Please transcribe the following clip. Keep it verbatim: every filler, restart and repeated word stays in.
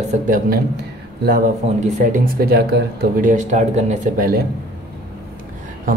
सकते हैं अपने लावा फ़ोन की सेटिंग्स पे जाकर। तो वीडियो स्टार्ट करने से पहले हम।